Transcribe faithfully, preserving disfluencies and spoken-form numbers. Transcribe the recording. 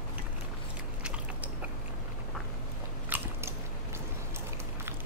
(no speech)